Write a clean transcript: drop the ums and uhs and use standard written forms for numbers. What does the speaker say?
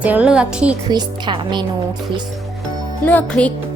จะเลือกที่ Quiz ค่ะ เมนู Quiz เลือกคลิก